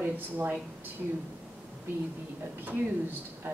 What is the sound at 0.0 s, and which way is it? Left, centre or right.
Speech, right.